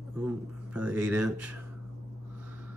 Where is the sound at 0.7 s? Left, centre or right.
Centre.